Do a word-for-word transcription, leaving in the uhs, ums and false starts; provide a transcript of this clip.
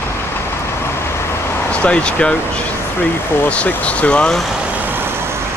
Stagecoach three four six two oh.